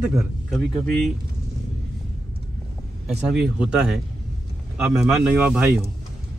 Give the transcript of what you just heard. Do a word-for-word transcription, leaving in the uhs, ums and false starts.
कर। कभी कभी ऐसा भी होता है, आप मेहमान नहीं हो, आप भाई हो।